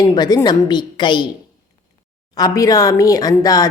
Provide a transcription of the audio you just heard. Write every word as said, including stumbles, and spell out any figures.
என்பது நம்பிக்கை. அபிராமி அந்தாதி.